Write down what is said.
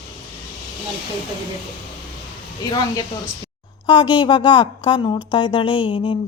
ನನ್ನ ಕೈ ತೆಗಿಬೇಕು, ಇರೋ ಹಂಗೆ ತೋರಿಸ್ತೀನಿ. ಹಾಗೆ ಇವಾಗ ಅಕ್ಕ ನೋಡ್ತಾ ಇದ್ದಾಳೆ ಏನೇನು.